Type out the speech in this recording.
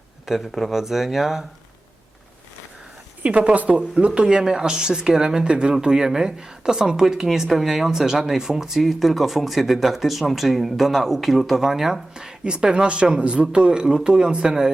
Te wyprowadzenia. I po prostu lutujemy, aż wszystkie elementy wylutujemy. To są płytki niespełniające żadnej funkcji, tylko funkcję dydaktyczną, czyli do nauki lutowania. I z pewnością lutując ten